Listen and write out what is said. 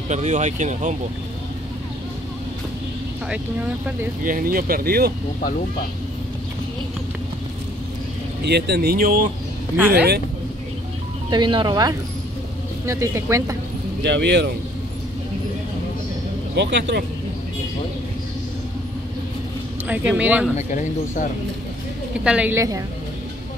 Perdidos hay quienes son, vos. A ver, ¿quién no es perdido? ¿Y ese niño perdido? Lumpa, lumpa. Y este niño, vos, mire, ve. Te vino a robar. No te diste cuenta. Ya vieron. ¿Vos, Castro? Ay, que miren. ¿Me querés endulzar? Aquí está la iglesia.